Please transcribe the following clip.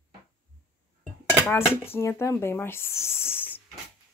Basiquinha também, mas...